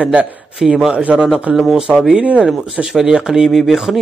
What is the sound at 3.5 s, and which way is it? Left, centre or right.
Speech, centre.